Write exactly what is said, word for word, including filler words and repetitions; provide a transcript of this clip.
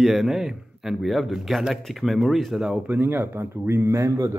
N A, and we have the galactic memories that are opening up, and to remember the